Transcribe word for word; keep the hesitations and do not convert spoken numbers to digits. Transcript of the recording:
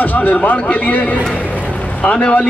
राष्ट्र निर्माण के लिए आने वाली।